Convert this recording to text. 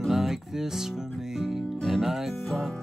Like this for me, and I thought.